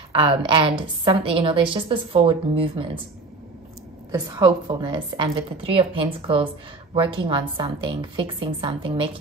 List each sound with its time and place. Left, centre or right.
0.2 s a woman's voice: right
4.1 s a woman's voice: centre